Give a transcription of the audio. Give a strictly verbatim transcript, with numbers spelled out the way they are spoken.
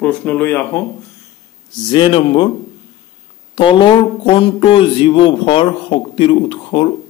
প্ৰশ্নলৈ আহোঁ। J number, তলৰ কোনটো জীৱ ভৰ শক্তিৰ উৎসৰ?